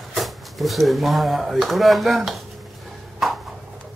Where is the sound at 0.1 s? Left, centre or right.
Centre.